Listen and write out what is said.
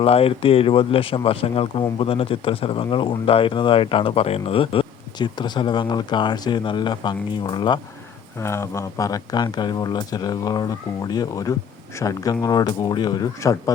970 ലക്ഷം വർഷങ്ങൾക്ക് മുമ്പ് തന്നെ ചിത്രശലഭങ്ങൾ ഉണ്ടായിരുന്നതായിട്ടാണ് പറയുന്നത്. ചിത്രശലഭങ്ങൾ കാഴ്ചയിൽ നല്ല ഭംഗിയുള്ള, പറക്കാൻ കഴിവുള്ള ചിറകുകളോട് കൂടിയ ഒരു ഷഡ്ഗങ്ങളോട് കൂടിയ ഒരു.